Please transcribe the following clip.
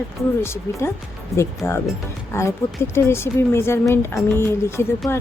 পুরো রেসিপিটা দেখতে হবে। আর প্রত্যেকটা রেসিপির মেজারমেন্ট আমি লিখে দেবো। আর